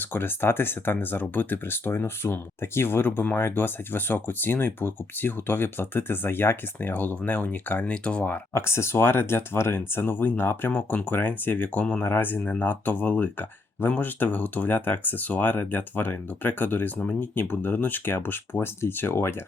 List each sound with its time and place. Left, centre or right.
0.0 s speech: left
8.5 s speech: left
10.7 s speech: centre